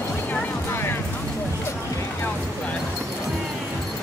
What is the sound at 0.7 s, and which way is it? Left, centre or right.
Music, left.